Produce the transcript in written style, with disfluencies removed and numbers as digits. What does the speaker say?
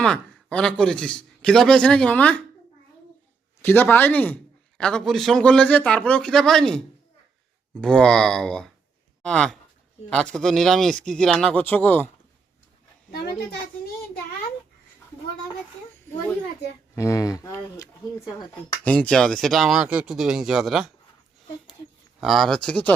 মামা অনেক করেছিস, খিদা পেয়েছে নাকি মামা? খিদা পায়নি? এত পরিশ্রম করলে যে তারপরেও খিদা পায়নি? বাবা, আজকে তো নিরামিষ, কি কি রান্না করছো গো? টমেটো চাটনি, ডাল, বড়া ভাজা, বড়ি ভাজা। আর হিংসা ভাতে। হিংচা ভাতে, সেটা আমাকে একটু দেবে হিংচা ভাতেটা। আর হচ্ছে কি।